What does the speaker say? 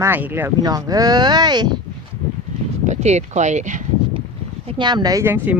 มาอีกแล้วพี่น้องเอ้ย ประเทศข่อย จักยามใดจั่งสิ